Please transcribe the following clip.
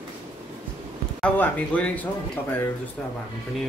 अब हामी गइरहेको छौँ, तपाईँहरू जस्तो अब हामी पनि।